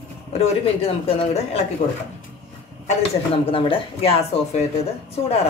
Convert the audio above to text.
ഒരു മിനിറ്റ് നമുക്ക് ഒന്നുകൂടെ ഇളക്കി കൊടുക്കാം. അതിനുശേഷം നമുക്ക് നമ്മുടെ ഗ്യാസ് ഓഫ് ചെയ്തിട്ട് ഇത് ചൂടാറാം.